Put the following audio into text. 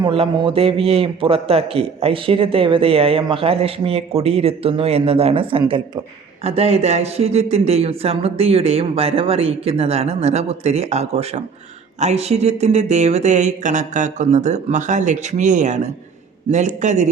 മൂദേവിയെയും പുറത്താക്കി ഐശ്വര്യദേവതയായ മഹാലക്ഷ്മിയെ കുടിയിരുത്തുന്നു എന്നതാണ് സങ്കല്പം. അതായത് ഐശ്വര്യത്തിന്റെയും സമൃദ്ധിയുടെയും വരവറിയിക്കുന്നതാണ് നിറപുത്തരി ആഘോഷം. ഐശ്വര്യത്തിന്റെ ദേവതയായി കണക്കാക്കുന്നത് മഹാലക്ഷ്മിയെയാണ്. നെൽക്കതിരിൽ.